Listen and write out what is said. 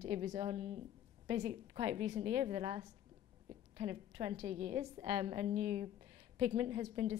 It was on basically quite recently, over the last kind of 20 years, a new pigment has been